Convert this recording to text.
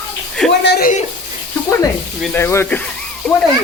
कोण आहे रे? तू कोण आहे? मी नाही ओळख. कोण आहे?